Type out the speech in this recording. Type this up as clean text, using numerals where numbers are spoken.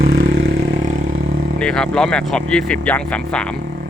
นี่ครับล้อแม็กขอบ 20 ยาง 33